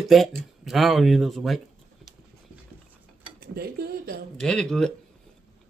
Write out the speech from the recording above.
Fat. I already lose weight. They good though. They good.